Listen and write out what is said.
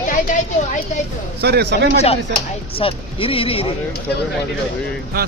Sir, ಸಭೆ ಮಾಡಿದ್ರಿ sir? Sir, ಇರಿ ಇರಿ ಇರಿ. ಸಭೆ ಮಾಡಿಲ್ಲ ರೀ.